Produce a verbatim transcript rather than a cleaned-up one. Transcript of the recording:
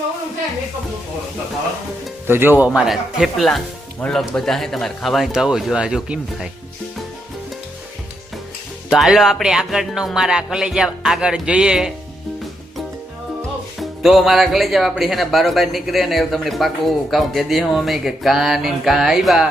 તો જો અમારા થેપલા મલક બધા હે, તમારે ખાવાની તો આવો. જો આ જો કેમ ખાય. તો હાલો આપણે આગળનું મારા કલેજા આગળ જોઈએ. તો મારા કલેજા આપણી હેને બારોબાર નીકળે ને એવું તમને પાકું કાં કહી દી હું અમે કે કાં ની કાં આવ્યા.